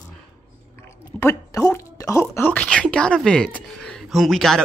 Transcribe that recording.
But who can drink out of it? We got